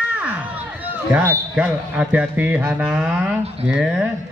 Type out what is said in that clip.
Gagal, hati-hati Hana, ya.